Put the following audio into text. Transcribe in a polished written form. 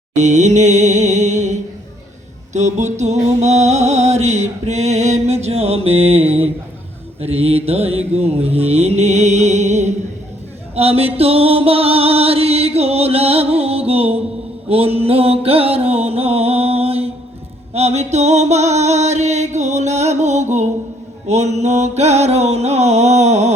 নেই, তবু তোমারই প্রেম জমে হৃদয় গহিনে। আমি তোমারই গোলাম গো, অন্য কারো নয়। আমি তোমারই গোলাম গো, অন্য কারো নয়।